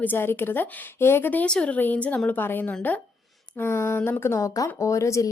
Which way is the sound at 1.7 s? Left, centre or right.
Left.